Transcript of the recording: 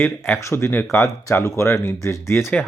100 দিনের কাজ চালু করার নির্দেশ দিয়েছে।